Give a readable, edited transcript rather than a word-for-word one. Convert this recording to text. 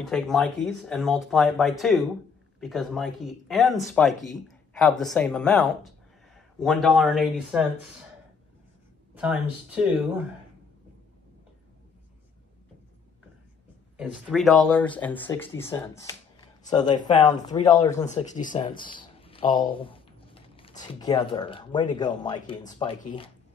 You take Mikey's and multiply it by 2, because Mikey and Spikey have the same amount. $1.80 times 2 is $3.60. So they found $3.60 all together. Way to go, Mikey and Spikey.